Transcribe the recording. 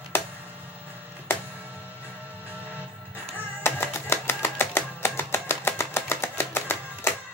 (no speech)